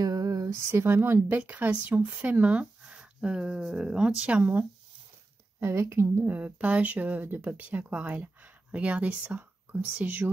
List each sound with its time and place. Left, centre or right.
0.0 s a sound: right
0.7 s speech: right
1.4 s speech: centre
5.6 s speech: right
6.2 s speech: centre